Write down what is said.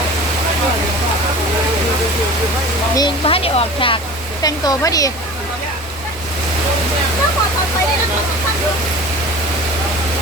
นี่บ้านนี่ออกฉากแต่งตัวพอดี